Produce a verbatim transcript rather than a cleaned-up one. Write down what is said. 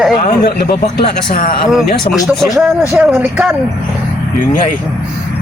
Ah, na- nababakla ka sa ano niya, sa moves Gusto ko niya. sana siyang halikan. Yun nga eh.